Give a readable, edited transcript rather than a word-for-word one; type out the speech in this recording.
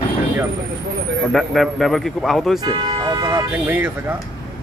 নিয়ে আসছে। ড্রাইভার কি খুব আহত হয়েছে? আহত, ঠ্যাং ভেঙে গেছে গা।